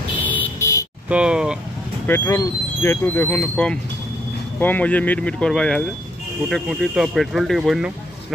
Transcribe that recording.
ତ ପେଟ୍ରୋଲ ଯେହେତୁ ଦେଖୁନ୍ କମ୍ କମ୍ ଅଛେ, ମିଟ୍ ମିଟ୍ କରବା ଇହାଦେ ଗୁଟେ ଖୁଣ୍ଟି, ତ ପେଟ୍ରୋଲ ଟିକେ ଭରିନୁ।